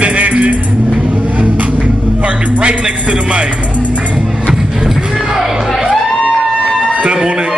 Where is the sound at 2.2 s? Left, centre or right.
Right.